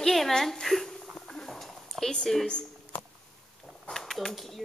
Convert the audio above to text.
Yeah, man. Hey, Suze. Don't get your.